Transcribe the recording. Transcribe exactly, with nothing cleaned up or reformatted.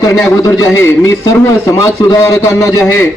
करण्या अगोदर जे आहे, मी सर्व समाज सुधारकांना जे आहे.